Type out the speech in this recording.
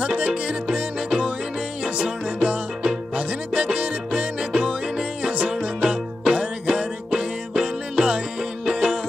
ते कीर्तन कोई नहीं सुनदा, भजन ते कीर्तन कोई नहीं सुनदा, घर घर केवल लाई लिया।